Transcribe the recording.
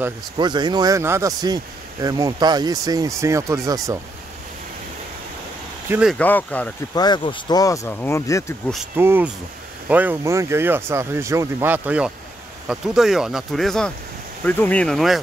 As coisas aí não é nada assim, montar aí sem autorização. Que legal, cara, que praia gostosa, um ambiente gostoso. Olha o mangue aí, ó, essa região de mato aí, ó. Tá tudo aí, ó, natureza predomina, não é?